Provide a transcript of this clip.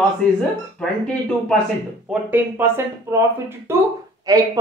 Loss is 22%, 14% profit to 8.